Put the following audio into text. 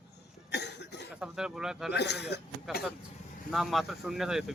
विकासाबद्दल बोलायचं झालं तर विकासात नाम मात्र शून्यच येतो.